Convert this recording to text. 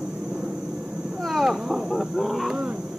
Oh.